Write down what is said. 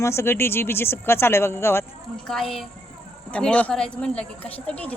मग सगळं डीजे बीजे सगळं चालू आहे बघा गावात. मग काय? त्यामुळं करायचं म्हणलं की कशाचं डीजे.